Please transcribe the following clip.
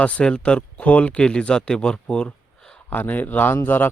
असेल तर खोल केली जाते भरपूर आणि रान जरा.